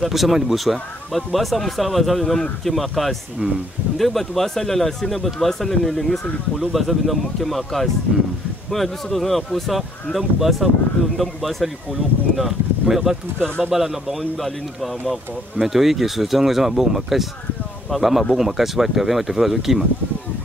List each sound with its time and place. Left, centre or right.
0.0 s speech: centre